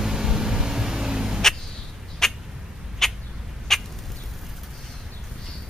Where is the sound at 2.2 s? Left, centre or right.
Centre.